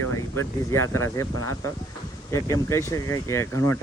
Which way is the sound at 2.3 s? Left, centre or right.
Centre.